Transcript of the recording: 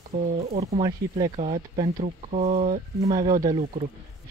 Că oricum ar fi plecat, pentru că nu mai aveau de lucru.